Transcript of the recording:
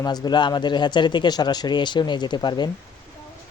মাছগুলো আমাদের হ্যাচারি থেকে সরাসরি এসেও নিয়ে যেতে পারবেন।